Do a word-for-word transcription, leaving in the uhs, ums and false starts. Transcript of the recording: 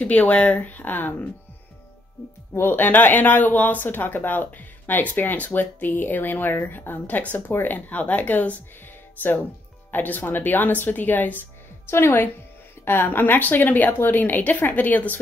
To be aware. Um, well, and I and I will also talk about my experience with the Alienware um, tech support and how that goes. So I just want to be honest with you guys. So anyway, um, I'm actually gonna be uploading a different video this week.